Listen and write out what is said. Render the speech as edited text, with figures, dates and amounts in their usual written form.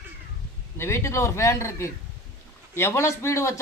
இந்த வீட்டுக்குள்ள ஒரு ஃபேன் இருக்கு. எவ்வளோ ஸ்பீடு வச்சா.